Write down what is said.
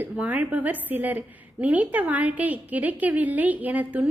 வாழ்பவர் சிலர். நினைத்த வாழ்க்கை கிடைக்கவில்லை என.